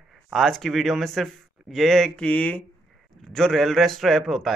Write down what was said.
आज की वीडियो में सिर्फ ये है कि जो rail rest app होता है।